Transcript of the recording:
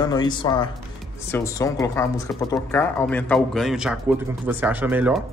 Aí seu som, colocar uma música para tocar, aumentar o ganho de acordo com o que você acha melhor.